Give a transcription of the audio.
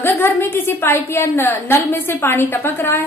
अगर घर में किसी पाइप या नल में से पानी टपक रहा है।